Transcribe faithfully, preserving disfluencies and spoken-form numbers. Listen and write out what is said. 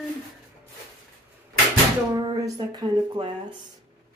The door is that kind of glass.